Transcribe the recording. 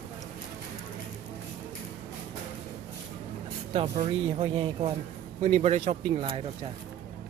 สตรอเบอรี่พ่อใหญ่ก่อนมื้อนี้บ่ได้ช้อปปิ้งหลายดอกจ้ะ